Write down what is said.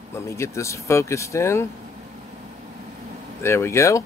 Let me get this focused in. There we go.